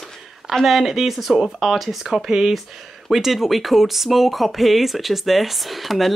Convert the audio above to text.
And then these are sort of artist copies. We did what we called small copies, which is this, and then